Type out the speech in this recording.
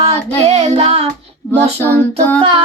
খেলা বসন্ত।